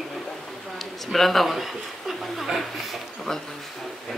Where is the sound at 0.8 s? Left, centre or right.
Centre.